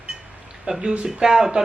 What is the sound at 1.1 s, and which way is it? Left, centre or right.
Speech, centre.